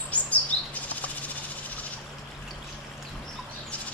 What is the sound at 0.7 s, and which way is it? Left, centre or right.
Bird flight, left.